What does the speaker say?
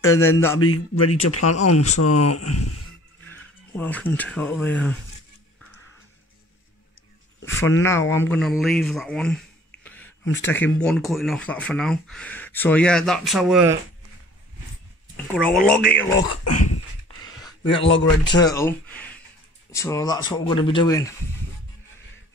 And then that'll be ready to plant on. So, what else can we take out of here? For now, I'm going to leave that one. I'm just taking one cutting off that for now. So yeah, that's our, got our log here, look. We got loggerhead turtle. So that's what we're going to be doing.